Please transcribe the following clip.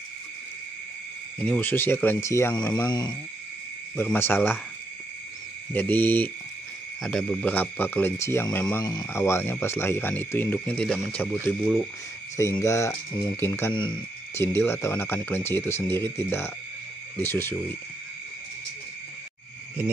Ini khusus ya kelinci yang memang bermasalah. Jadi ada beberapa kelinci yang memang awalnya pas lahiran itu induknya tidak mencabuti bulu, sehingga memungkinkan cindil atau anakan kelinci itu sendiri tidak disusui. Ini.